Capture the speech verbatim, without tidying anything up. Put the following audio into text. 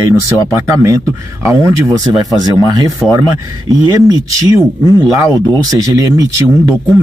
Aí no seu apartamento, aonde você vai fazer uma reforma, e emitiu um laudo, ou seja, ele emitiu um documento.